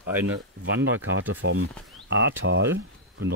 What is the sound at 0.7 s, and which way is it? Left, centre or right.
Speech, right.